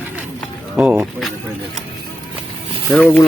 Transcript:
Oo. Pwede, pwede. Pero wag mo.